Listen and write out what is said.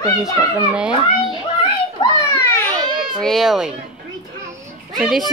So he's got them there. Really? So this